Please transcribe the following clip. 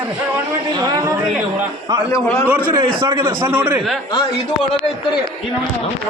ತೋರ್ಸ್ರಿ sir, sir ನೋಡ್ರಿ. ಇದು ಒಳಗೆ ಇತ್ರಿ.